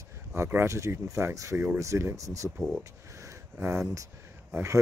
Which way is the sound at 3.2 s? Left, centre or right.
Right.